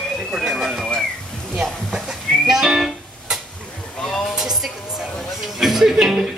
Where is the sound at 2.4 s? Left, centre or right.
Centre.